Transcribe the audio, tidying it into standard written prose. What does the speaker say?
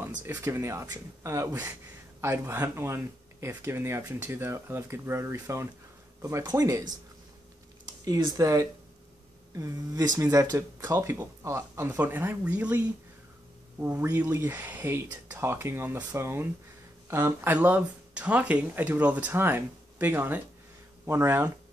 Ones, if given the option. I'd want one if given the option too, though. I love a good rotary phone. But my point is that this means I have to call people a lot on the phone, and I really, really hate talking on the phone. I love talking. I do it all the time. Big on it. One round.